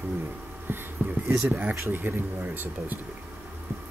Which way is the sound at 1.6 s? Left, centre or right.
Right.